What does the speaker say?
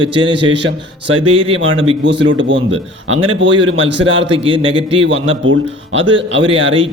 വെച്ചതിന് ശേഷം സധൈര്യമാണ് ബിഗ് ബോസിലോട്ട് പോകുന്നത്. അങ്ങനെ പോയി ഒരു മത്സരാർത്ഥിക്ക് നെഗറ്റീവ് വന്നപ്പോൾ അത് അവരെ.